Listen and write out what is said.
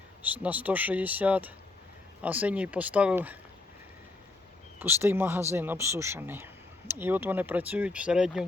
на 160, а синій поставив пустий магазин обсушений. І от вони працюють в середньому.